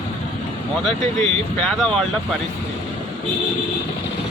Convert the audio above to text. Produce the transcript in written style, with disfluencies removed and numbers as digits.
మొదటిది పేదవాళ్ల పరిస్థితి.